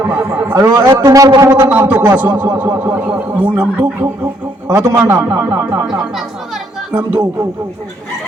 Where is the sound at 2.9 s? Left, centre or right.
Centre.